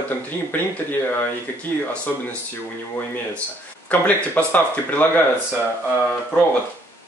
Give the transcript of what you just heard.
Этом принтере и какие особенности у него имеются. В комплекте поставки прилагается провод.